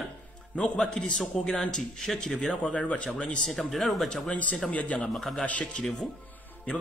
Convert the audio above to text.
N'okubakkiriza okwogera nti Sheikh Kirevu yali akolagana Robert Kyagulanyi Ssentamu, era Robert Kyagulanyi Ssentamu yajjanga mu maka ga Sheikh Kirevu.